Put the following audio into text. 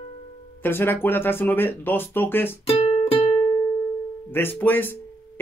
Tercera cuerda, traste 9, dos toques. Después,